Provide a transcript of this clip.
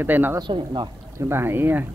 Cái tên nó đã xuất hiện rồi. Chúng ta hãy.